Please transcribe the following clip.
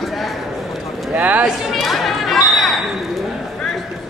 Yes.